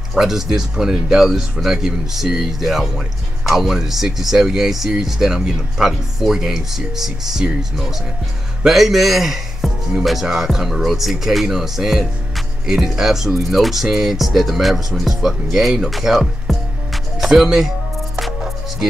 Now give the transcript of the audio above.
I just disappointed in Dallas for not giving the series that I wanted. I wanted a 67 game series. Instead, I'm getting a probably 4 game series, you know what I'm saying? But hey, man, you know about y'all come and roll 10K, you know what I'm saying? It is absolutely no chance that the Mavericks win this fucking game, no cap. You feel me? Let's get